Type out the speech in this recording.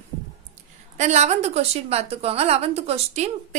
Then 11th question பார்த்துக்கோங்க. 11th question.